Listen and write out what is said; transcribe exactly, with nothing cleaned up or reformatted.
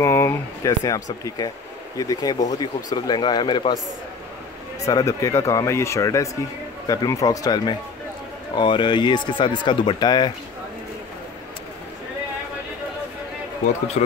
कैसे हैं आप सब? ठीक हैं। ये देखें, बहुत ही खूबसूरत लहंगा आया मेरे पास, सारा दबके का काम है। ये शर्ट है इसकी peplum frock style में, और ये इसके साथ इसका दुपट्टा है, बहुत खूबसूरत।